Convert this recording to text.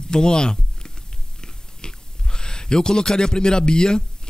Vamos lá. Eu colocaria a primeira Bia.